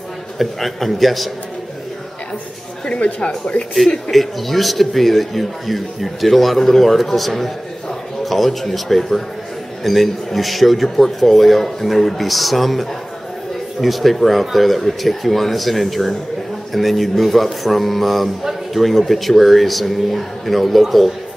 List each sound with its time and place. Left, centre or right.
0.4 s speech: centre
2.9 s speech: left
4.1 s speech: centre